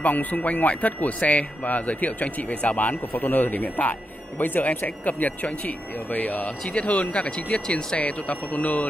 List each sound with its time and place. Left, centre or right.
0.0 s speech: left